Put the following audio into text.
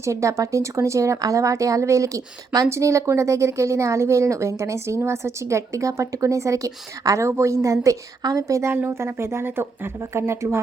చెడ్డ పట్టించుకుని చేయడం అలవాటే అలివేలుకి. మంచినీళ్ళ కుండ దగ్గరికి వెళ్ళిన అలివేలును వెంటనే శ్రీనివాస్ వచ్చి గట్టిగా పట్టుకునేసరికి అరవబోయిందంతే. ఆమె పెదాలను తన పెదాలతో అరవకన్నట్లు.